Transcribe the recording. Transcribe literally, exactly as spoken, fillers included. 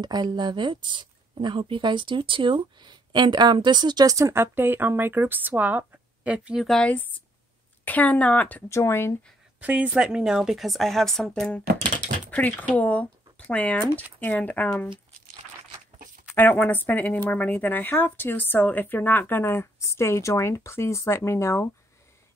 I love it, and I hope you guys do too. And um, this is just an update on my group swap. If you guys cannot join, please let me know, because I have something pretty cool planned, and um, I don't want to spend any more money than I have to. So if you're not gonna stay joined, please let me know.